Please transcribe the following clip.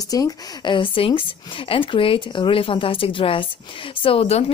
Things and create a really fantastic dress. So don't